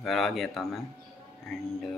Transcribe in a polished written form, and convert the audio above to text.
घर आ गया था मैं एंड।